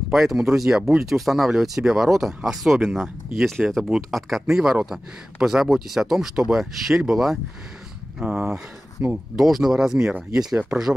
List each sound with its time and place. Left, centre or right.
0.1 s speech: centre
9.4 s speech: centre